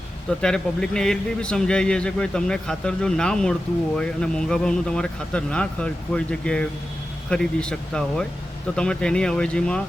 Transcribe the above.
તો અત્યારે પબ્લિકને એ રીતે બી સમજાવીએ છીએ કે ભાઈ, તમને ખાતર જો ના મળતું હોય અને મોંઘા ભાવનું તમારે ખાતર ના કોઈ જગ્યાએ ખરીદી શકતા હોય તો તમે તેની અવેજીમાં.